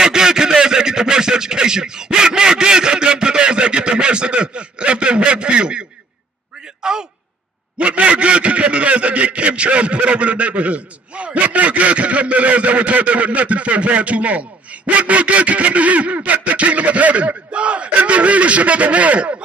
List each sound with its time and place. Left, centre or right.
0.0 s a sound: centre
6.8 s a man's voice: centre
7.8 s a man's voice: right